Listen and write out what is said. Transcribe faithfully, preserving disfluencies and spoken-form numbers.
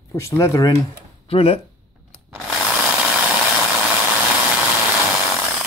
Push the leather in, drill it.